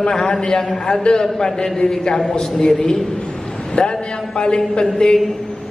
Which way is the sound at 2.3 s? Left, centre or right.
Centre.